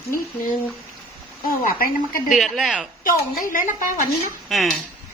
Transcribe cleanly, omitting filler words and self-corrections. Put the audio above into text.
นิดนึง เออ ว่าไปนะมันก็ เดือดแล้ว โจ่งได้เลยนะป้าวันนี้นะ